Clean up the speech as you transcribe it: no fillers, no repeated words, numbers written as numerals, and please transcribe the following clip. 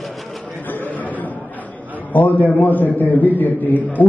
Ovdje možete vidjeti.